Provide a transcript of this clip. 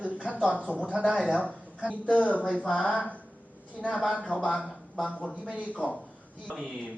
คือขั้นตอนสมมุติถ้าได้แล้วขั้นมิเตอร์ไฟฟ้า ที่หน้าบ้านเขาบางคนที่ไม่ได้กรอกที่ มี